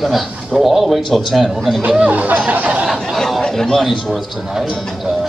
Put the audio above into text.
Going to go all the way till 10. We're going to give you your money's worth tonight. And